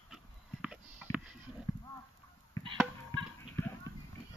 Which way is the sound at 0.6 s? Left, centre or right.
Centre.